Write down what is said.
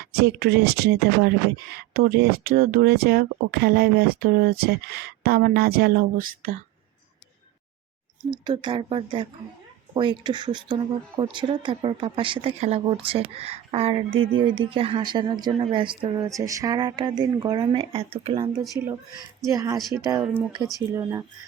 যে একটু রেস্ট নিতে পারবে। তো রেস্ট তো দূরে যাক, ও খেলায় ব্যস্ত রয়েছে। তা আমার নাজেহাল অবস্থা। তো তারপর দেখো ও একটু সুস্থ অনুভব করছিল, তারপর পাপার সাথে খেলা করছে। আর দিদি ওইদিকে হাসানোর জন্য ব্যস্ত রয়েছে। সারাটা দিন গরমে এত ক্লান্ত ছিল যে হাসিটা ওর মুখে ছিল না।